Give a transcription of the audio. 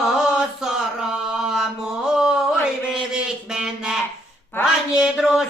Сорому, ой, вивідь мене, пані дружино.